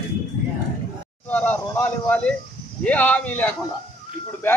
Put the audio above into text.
ద్వారా రుణాలు ఇవ్వాలి, ఏ హామీ లేకుండా. ఇప్పుడు.